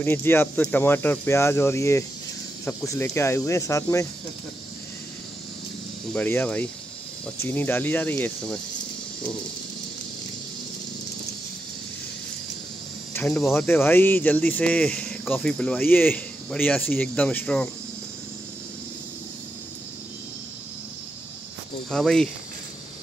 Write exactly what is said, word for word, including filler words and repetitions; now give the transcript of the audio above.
विनीत जी आप तो टमाटर, प्याज और ये सब कुछ लेके आए हुए हैं साथ में, बढ़िया भाई। और चीनी डाली जा रही है इस समय। ओहो, ठंड बहुत है भाई, जल्दी से कॉफ़ी पिलवाइए बढ़िया सी एकदम स्ट्रॉन्ग। हाँ भाई।